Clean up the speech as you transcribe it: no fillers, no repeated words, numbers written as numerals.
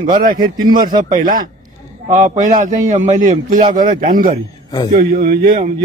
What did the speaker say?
गर्दाखेरि 3 वर्ष पहिला चाहिँ मैले पूजा गरेर ध्यान गरेँ। त्यो।